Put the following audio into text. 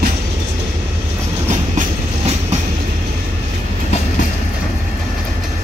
(no speech)